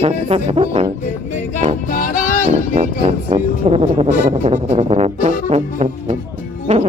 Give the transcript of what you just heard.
Me sepulten, me cantarán mi canción.